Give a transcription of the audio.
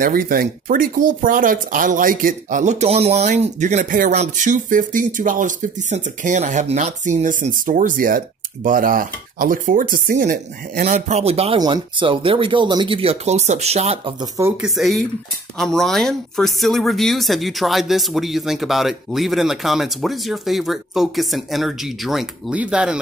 Everything. Pretty cool product. I like it. I looked online. You're going to pay around $2.50, $2.50 a can. I have not seen this in stores yet, but I look forward to seeing it, and I'd probably buy one. So there we go. Let me give you a close-up shot of the Focusade. I'm Ryan for Silly Reviews. Have you tried this? What do you think about it? Leave it in the comments. What is your favorite focus and energy drink? Leave that in the